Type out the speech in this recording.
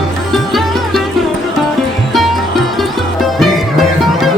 (no speech)